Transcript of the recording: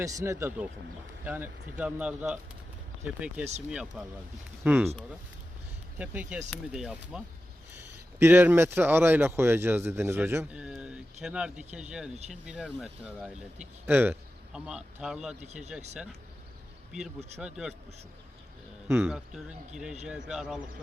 Tepesine de dokunma. Yani fidanlarda tepe kesimi yaparlar diktikten sonra. Tepe kesimi de yapma. Birer metre arayla koyacağız dediniz Sen, hocam. Kenar dikeceğin için birer metre arayla dik. Evet. Ama tarla dikeceksen 1,5'a 4,5. Traktörün gireceği bir aralık.